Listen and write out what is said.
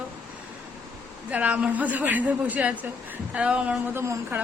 যারা আমার মতো বাড়িতে বসে আছে তারাও আমার মতো মন খারাপ।